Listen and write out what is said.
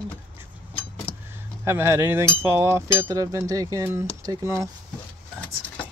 Haven't had anything fall off yet that I've been taking off, but that's okay.